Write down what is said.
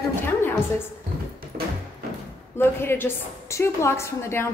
Townhouses located just 2 blocks from the downtown.